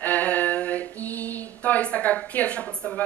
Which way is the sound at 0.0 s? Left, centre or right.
Left.